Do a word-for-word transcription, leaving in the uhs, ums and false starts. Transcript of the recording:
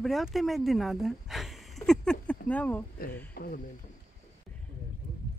Gabriel tem medo de nada. Né, amor? É, mais ou menos.